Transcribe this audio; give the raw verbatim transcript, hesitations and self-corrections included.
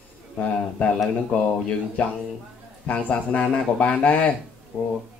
បាទតែឥឡូវហ្នឹងក៏យើងចង់ខាងសាសនាណាក៏បានដែរព្រោះ។